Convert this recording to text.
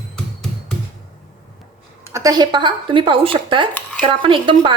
आता हे पहा, तुम्ही पाहू शकताय, तर आपण एकदम.